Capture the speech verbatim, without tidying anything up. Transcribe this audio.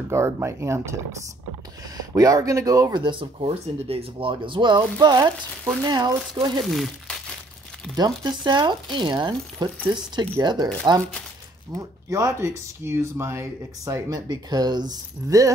Disregard my antics. We are gonna go over this, of course, in today's vlog as well, but for now, let's go ahead and dump this out and put this together. Um, you'll have to excuse my excitement because this